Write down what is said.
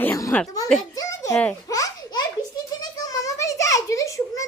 আমার। তোমার লজ্জা লাগে? হ্যাঁ। হ্যাঁ, এই বৃষ্টির দিনে কেউ মামা বাড়ি যায়? যদি শুকনো।